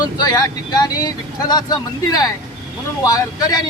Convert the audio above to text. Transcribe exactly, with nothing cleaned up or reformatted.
ह्या ठिकाणी विठ्ठलाचं मंदिर आहे म्हणून वारकऱ्यांनी.